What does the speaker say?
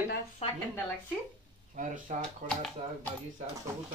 ଶାଗ୍ କେନ୍ତା ଲାଗ୍ସି? ଆର୍ ଶାଗ୍, ଖଡ଼ା ଶାଗ୍, ଭାଜି ଶାଗ୍, ସବୁ।